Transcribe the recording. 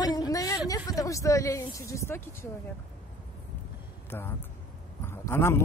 Наверное, нет, потому что Ленин чуть жестокий человек. Так. Ага. А нам